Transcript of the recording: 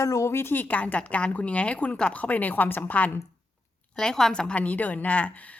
รู้วิธีการจัดการคุณยังไงให้คุณกลับเข้าไปในความสัมพันธ์ และความสัมพันธ์นี้เดินหน้า